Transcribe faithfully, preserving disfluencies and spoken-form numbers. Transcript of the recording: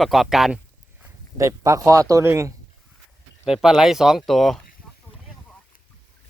ประกอบการ ได้ปลาคอตัวหนึ่ง ได้ปลาไหลสองตัว